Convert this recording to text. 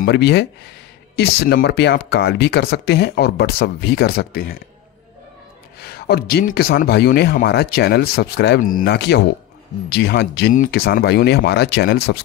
Number भी है, इस नंबर पे आप कॉल भी कर सकते हैं और व्हाट्सएप भी कर सकते हैं। और जिन किसान भाइयों ने हमारा चैनल सब्सक्राइब ना किया हो, जी हाँ, जिन किसान भाइयों ने हमारा चैनल सब्सक्राइब